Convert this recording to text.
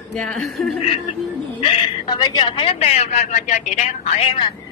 Dạ. Mà bây giờ thấy nó đều rồi, mà giờ chị đang hỏi em là.